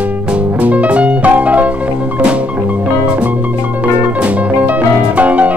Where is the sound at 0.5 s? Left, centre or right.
Right.